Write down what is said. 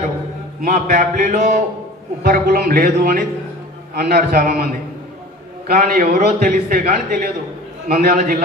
మా ఫ్యామిలీలో ఉప్పర కులం లేదు అని అన్నారు చాలామంది. కానీ ఎవరో తెలిస్తే కానీ తెలియదు నంద్యాల జిల్లా.